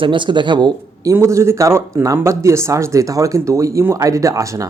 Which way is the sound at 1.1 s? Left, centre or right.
Right.